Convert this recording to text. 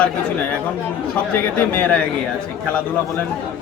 আর কিছু নাই, এখন সব জায়গাতেই মেয়েরা এগিয়ে আছে, খেলাধুলা বলেন।